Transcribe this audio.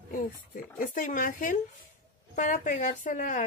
Esta imagen para pegársela.